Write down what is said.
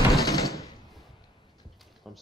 I'm